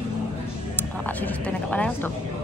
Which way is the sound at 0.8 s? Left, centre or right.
Centre.